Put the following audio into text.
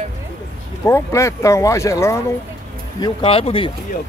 Completão, agelando. E o carro é bonito.